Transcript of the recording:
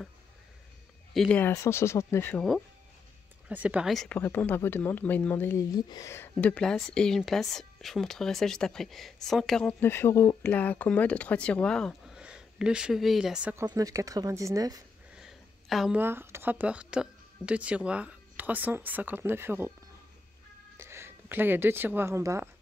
Il est à 169 euros. Là, c'est pareil, c'est pour répondre à vos demandes. Vous m'avez demandé les lits, deux places et une place. Je vous montrerai ça juste après. 149 euros la commode, 3 tiroirs. Le chevet, il est à 59,99. Armoire, 3 portes, 2 tiroirs, 359 euros. Donc là, il y a deux tiroirs en bas.